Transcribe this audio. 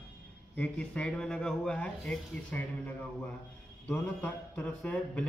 एक इस साइड में लगा हुआ है, एक इस साइड में लगा हुआ है। दोनों तरफ से।